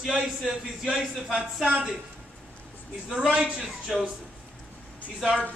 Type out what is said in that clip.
Yosef, he's Yosef HaTzadik. He's the righteous Joseph. He's our